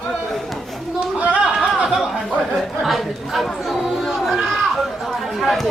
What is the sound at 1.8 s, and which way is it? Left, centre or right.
Speech, centre.